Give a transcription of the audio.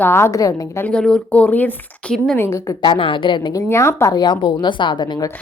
ആഗ്രഹം ഉണ്ടെങ്കിൽ, അല്ലെങ്കിൽ ഒരു കൊറിയൻ സ്കിന്ന് നിങ്ങൾക്ക് കിട്ടാൻ ആഗ്രഹം ഉണ്ടെങ്കിൽ ഞാൻ പറയാൻ പോകുന്ന സാധനങ്ങൾ.